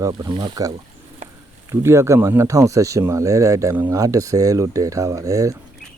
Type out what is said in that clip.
တော့ပထမကတ်ပေါ့။ဒုတိယကတ်မှာ2018မှာလဲတဲ့အဲ့တိုင်းမှာ510လို့တည်ထားပါတယ်။